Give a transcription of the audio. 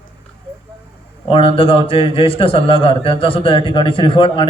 वणंद गावचे ज्येष्ठ सल्लागार, त्यांचा सुद्धा या ठिकाणी श्रीफळ आणि.